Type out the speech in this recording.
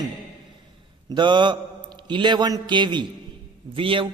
The 11 kV we have.